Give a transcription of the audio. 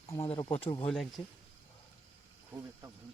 আমাদেরও প্রচুর ভয় লাগছে। খুব একটা।